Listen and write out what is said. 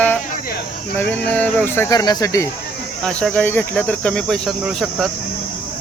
नवीन व्यवसाय करण्यासाठी अशा गायी घेतल्या तर कमी पैशात मिळू शकतात.